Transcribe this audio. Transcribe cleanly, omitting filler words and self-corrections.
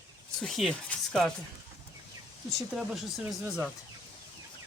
Сухі скати. Тут ще треба щось розв'язати.